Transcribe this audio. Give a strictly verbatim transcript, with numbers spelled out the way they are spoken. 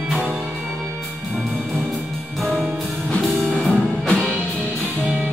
(no speech)